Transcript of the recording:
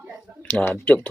Ym pyuk.